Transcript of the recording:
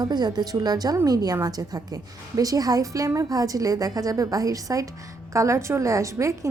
হবে যাতে চুলার জাল মিডিয়াম আঁচে থাকে। বেশি হাই ফ্লেমে ভাজলে দেখা যাবে বাহির সাইড কালার চলে আসবে,